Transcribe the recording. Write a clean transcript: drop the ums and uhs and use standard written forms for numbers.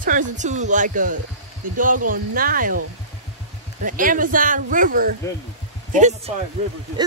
Turns into like the doggone Nile, the Amazon River. Literally. Bona fide river.